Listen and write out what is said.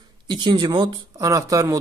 İkinci mod anahtar modu.